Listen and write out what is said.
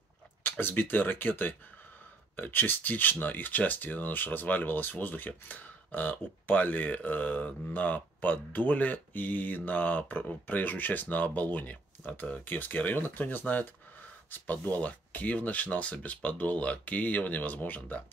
Сбитые ракеты частично, их части, она же разваливалась в воздухе, упали на Подоле и на проезжую часть на Оболони. Это Киевский район, кто не знает. С Подола Киев начинался, без Подола Киев невозможен, да.